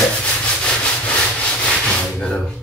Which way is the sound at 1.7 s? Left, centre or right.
Centre.